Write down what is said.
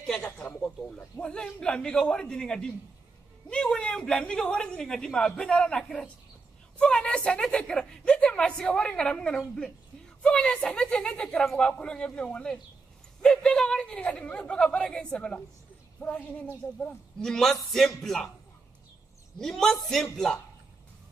Kɛ ka karamɔgɔ tɔw lajɛ. Walayi, n bila n b'i ka wari ɲini ka d'i ma. N'i kɔni ye n bila n b'i ka wari ɲini ka d'i ma, a bɛɛ n'Ala n'a kira cɛ. Fo ka ne sa, ne tɛ maa si ka wari ŋanamu ŋanamu bilen. Fo ka ne sa, ne tɛ karamɔgɔya kolon kɛ bilen walayi. N bɛ bɛɛ ka wari ɲini ka d'i ma, n bɛ bɛɛ ka baara kɛ n sɛbɛ la. Bara hinɛ na sa, bara. N'i ma sen bila, n'i ma sen bila.